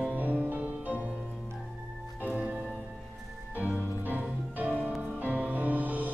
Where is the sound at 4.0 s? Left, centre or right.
Right.